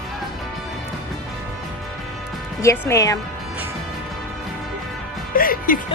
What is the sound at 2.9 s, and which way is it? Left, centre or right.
Speech, centre.